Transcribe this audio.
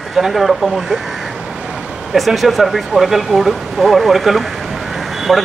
ജനങ്ങളോടൊപ്പമുണ്ട്. Essential service ഒരിക്കലും.